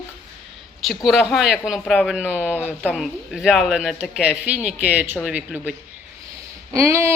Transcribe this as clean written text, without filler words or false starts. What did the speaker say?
Чи курага, як воно правильно, там вялене таке, фініки чоловік любить. Ну,